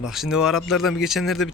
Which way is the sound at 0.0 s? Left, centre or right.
Centre.